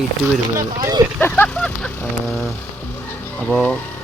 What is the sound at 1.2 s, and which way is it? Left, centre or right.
Speech, left.